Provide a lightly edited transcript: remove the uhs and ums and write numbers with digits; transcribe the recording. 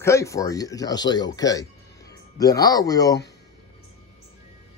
Okay for you. I say okay. Then I will.